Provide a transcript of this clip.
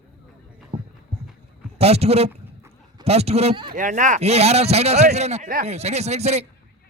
First group, first group. ಏ ಯಾರ side ಸರಿ ಸರಿ ಸರಿ.